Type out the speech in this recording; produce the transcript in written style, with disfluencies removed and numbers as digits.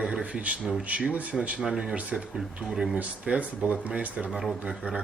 Хореографічне училище, Національний університет культури і мистецтв, балетмейстер народної.